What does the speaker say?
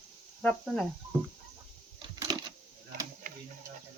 Sarap to na.